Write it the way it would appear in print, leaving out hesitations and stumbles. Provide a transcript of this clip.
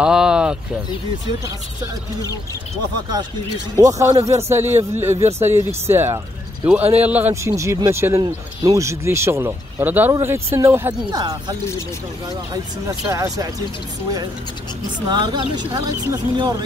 هاكا. كيفيرسي لك، خاصك التليفون Wafacash كيفيرسي. واخا أنا فيرساليه ديك الساعة، وأنا يلا غنمشي نجيب مثلا نوجد لي شغله، راه ضروري غيتسنى واحد. لا خليه غيتسنى ساعة ساعتين 3 سوايع نص نهار كاع، ماشي بحال غيتسنى 48.